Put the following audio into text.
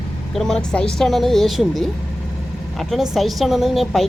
ఇక్కడ మనకు side stand అనేది వేసి ఉంది. అట్లనే సైడ్ స్టాండ్ అనేది నేను పైకి.